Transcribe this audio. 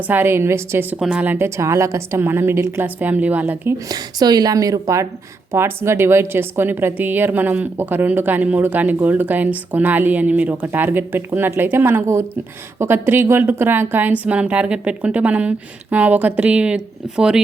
ఒకసారి ఇన్వెస్ట్ చేసి కొనాలంటే చాలా కష్టం మన middle class family వాళ్ళకి. సో ఇలా మీరు పార్ట్స్గా డివైడ్ చేసుకొని ప్రతి ఇయర్ మనం ఒక 2 కానీ 3 కానీ గోల్డ్ కాయిన్స్ కొనాలి అని మీరు ఒక టార్గెట్ పెట్టుకున్నట్లయితే, మనకు ఒక 3 గోల్డ్ కాయిన్స్ మనం టార్గెట్ పెట్టుకుంటే మనం ఒక 3-4.